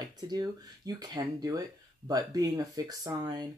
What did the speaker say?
Like to do. You can do it, but being a fixed sign,